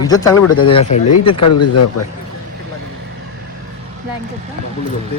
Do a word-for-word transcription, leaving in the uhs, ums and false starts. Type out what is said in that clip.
इथेच चांगलं भेटत या साईडला, इथेच काढून जाऊ आपण. ब्लँकेट.